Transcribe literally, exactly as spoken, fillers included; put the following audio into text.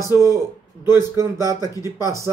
Passou dois candidatos aqui de passagem.